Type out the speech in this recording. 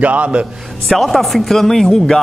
Se ela tá ficando enrugada,